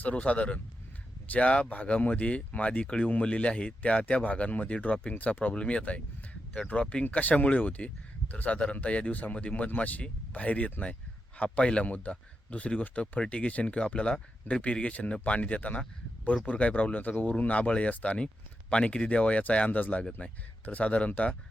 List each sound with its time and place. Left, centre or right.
0.0 s speech: left